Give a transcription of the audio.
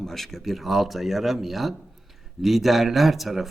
Başka bir halta yaramayan liderler tarafından.